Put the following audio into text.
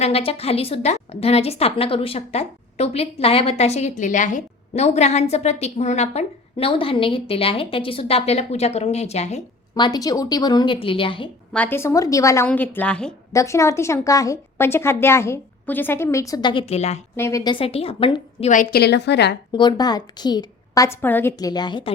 रंगाच्या खाली सुद्धा धनाची स्थापना करू शकतात. टोपलीत लाह्या बताशे घेतलेले आहेत. 9 ग्रहांचं प्रतीक म्हणून आपण 9 धान्य घेतलेले आहे, त्याची सुद्धा आपल्याला पूजा करून घ्यायची आहे. मातेची ओटी भरून घेतलेली आहे. मातेसमोर दिवा लावून घेतला आहे. दक्षिणावर्ती शंख आहे, पंचखाद्य आहे. पूजेसाठी मीठ सुद्धा घेतलेलं आहे. नैवेद्यासाठी आपण दिवाळीत केलेलं फराळ, गोड भात, खीर, 5 फळं घेतलेले आहेत.